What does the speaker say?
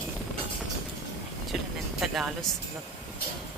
చూడండి ఎంత గాలి వస్తుందో.